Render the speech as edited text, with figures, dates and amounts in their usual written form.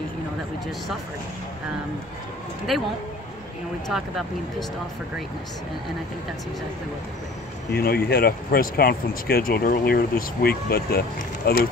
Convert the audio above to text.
That we just suffered. They won't. We talk about being pissed off for greatness, and I think that's exactly what they'll be. You had a press conference scheduled earlier this week, but other